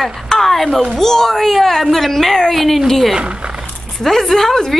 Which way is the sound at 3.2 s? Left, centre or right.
Right.